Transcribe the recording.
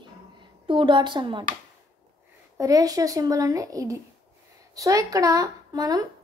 2 dots అనమాట. Ratio symbol అంటే ఇది. సో ఇక్కడ మనం